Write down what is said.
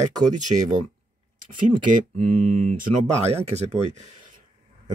Ecco, dicevo, film che snobbai, anche se poi